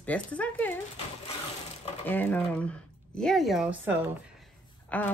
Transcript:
Best as I can. And yeah, y'all, so.